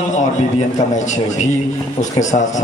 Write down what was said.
और बीबीएन का मैच भी उसके साथ।